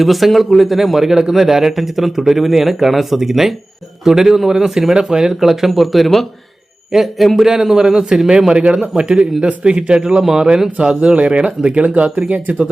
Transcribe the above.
ദിവസങ്ങൾക്കുള്ളിൽ തന്നെ മറികടക്കുന്ന ലാലേട്ടൻ ചിത്രം തുടരുവിനെയാണ് കാണാൻ സാധിക്കുന്നത്. തുടരു എന്ന് പറയുന്ന സിനിമയുടെ ഫൈനൽ കളക്ഷൻ പുറത്തു വരുമ്പോൾ എമ്പുരാൻ എന്ന് പറയുന്ന സിനിമയെ മറികടന്ന് മറ്റൊരു ഇൻഡസ്ട്രി ഹിറ്റായിട്ടുള്ള മാറാനും സാധ്യതകളേറെയാണ്. എന്തൊക്കെയാണ് കാത്തിരിക്കാൻ. ചിത്രത്തിൽ.